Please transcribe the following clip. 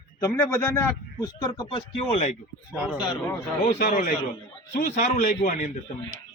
તમને બધાને આ પુષ્કર કપાસ કેવો લાગ્યો? બહુ સારો લાગ્યો. શું સારું લાગ્યું આની અંદર તમને?